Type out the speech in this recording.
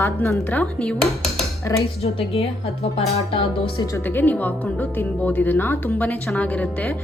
ಆದ ನಂತರ ನೀವು ರೈಸ್ ಜೊತೆಗೆ ಅಥವಾ ಪರಾಟ, ದೋಸೆ ಜೊತೆಗೆ ನೀವು ಹಾಕ್ಕೊಂಡು ತಿನ್ಬೋದು ಇದನ್ನು. ತುಂಬಾ ಚೆನ್ನಾಗಿರುತ್ತೆ.